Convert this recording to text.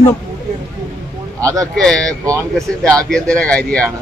അതൊക്കെ കോൺഗ്രസിന്റെ ആഭ്യന്തര കാര്യമാണ്.